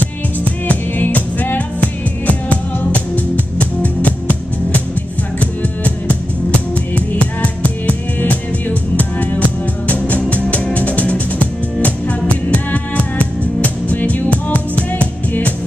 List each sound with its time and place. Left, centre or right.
0.7 s music: left
5.4 s music: left